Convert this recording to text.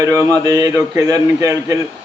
ദുഃഖിതൻ കേൾക്കിൽ.